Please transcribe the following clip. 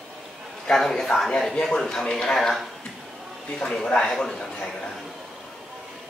การทำเอกสารเนี่ยเดี๋ยวพี่ให้คนอื่นทำเองก็ได้นะ พี่ทำเองก็ได้ให้คนอื่นทำแทนก็ได้